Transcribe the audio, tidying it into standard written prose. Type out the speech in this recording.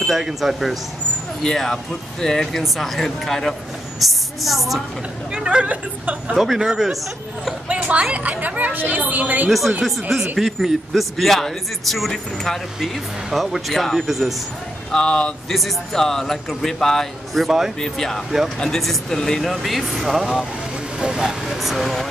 Put the egg inside first. Yeah, put the egg inside and kind of. You're nervous. Don't be nervous. Wait, why? I've never actually seen many. This is beef meat. This is beef, right? Yeah, this is two different kind of beef. Which kind of beef is this? This is like a ribeye. Ribeye? Beef, yeah. Yep. And this is the leaner beef. What do you call that? Sirloin.